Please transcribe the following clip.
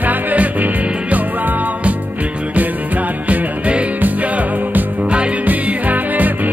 Happy when you're around. Things are getting tight, yeah. Hey girl, I can be happy.